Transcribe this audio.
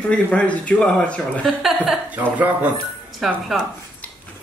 出一半就酒娃娃抢了，抢不上，抢不上。